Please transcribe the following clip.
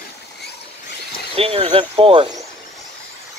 Seniors in fourth.